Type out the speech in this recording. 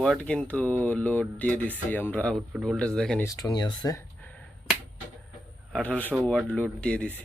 Watt কিন্তু load দিয়ে দিছি আমরা। আউটপুট ভোল্টেজ দেখেন স্ট্রংই আছে। 1800 ওয়াট লোড দিয়ে দিছি।